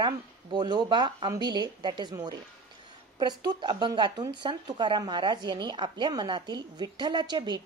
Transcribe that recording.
Boloba Ambile, that is More. प्रस्तुत अभंगातून संत तुकाराम महाराज यांनी आपल्या मनातील विठ्ठलाच्या भेटी.